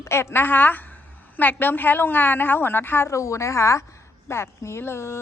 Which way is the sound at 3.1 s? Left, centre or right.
Left.